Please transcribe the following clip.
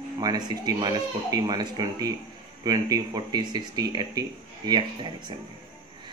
-60, -40, -20, 20, 40, 60, 80 x direction में।